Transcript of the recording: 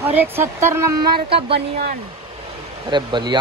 और एक 70 नंबर का बनियान। अरे बलियान।